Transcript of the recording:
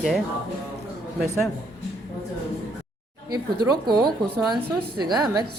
예, 맛있어요. 이 부드럽고 고소한 소스가 마치